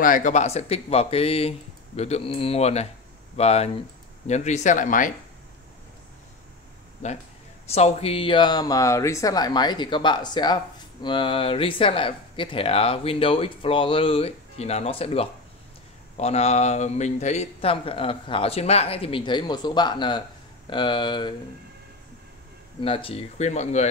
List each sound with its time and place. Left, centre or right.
0.0 s speech: left
7.0 s speech: left
22.8 s speech: left